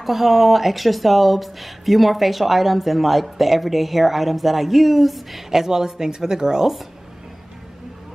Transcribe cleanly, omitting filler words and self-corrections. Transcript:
Alcohol, extra soaps, a few more facial items, and like the everyday hair items that I use, as well as things for the girls.